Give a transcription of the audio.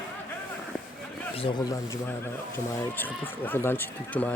Biz okuldan cumaya çıktık. Okuldan çıktık, cumaya.